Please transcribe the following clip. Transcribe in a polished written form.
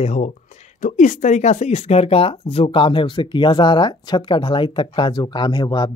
हो। तो इस तरीका से इस घर का जो काम है उसे किया जा रहा है। छत का ढलाई तक का जो काम है वो आप।